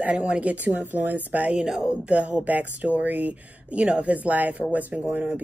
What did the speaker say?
I didn't want to get too influenced by, you know, the whole backstory, you know, of his life or what's been going on.